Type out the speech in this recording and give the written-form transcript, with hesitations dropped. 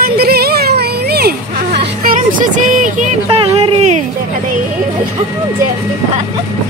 अंदरे आवाइने। और हम सोचे कि बाहर। देखा दे।